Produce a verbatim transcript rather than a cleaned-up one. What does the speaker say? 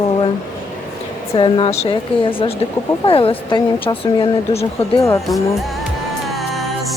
Це наше, яке я завжди купуваю, але останнім часом я не дуже ходила, тому.